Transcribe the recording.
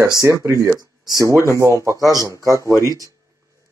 Всем привет! Сегодня мы вам покажем, как варить.